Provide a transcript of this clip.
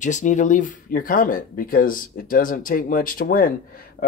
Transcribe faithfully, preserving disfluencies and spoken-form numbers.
Just need to leave your comment because it doesn't take much to win.